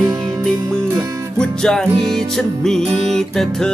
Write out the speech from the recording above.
ในเมื่อหัวใจฉันมีแต่เธอ